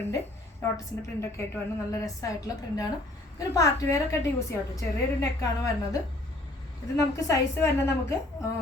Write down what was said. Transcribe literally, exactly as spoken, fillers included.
Print, ലോട്ടസിന്റെ പ്രിന്റൊക്കെ ആയിട്ട് വരുന്ന നല്ല രസമായിട്ടുള്ള പ്രിന്റാണ്. ഒരു പാർട്ടി വെയർ ഒക്കെ ആയിട്ട് യൂസ് ചെയ്യാം കേട്ടോ. ചെറിയൊരു നെക്കാണ് വരുന്നത്. ഇത് നമുക്ക് സൈസ് വരുന്നത് നമുക്ക്.